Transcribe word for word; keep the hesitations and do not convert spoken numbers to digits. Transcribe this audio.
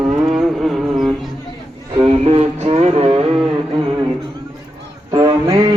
ছিল চিরদিন তুমি।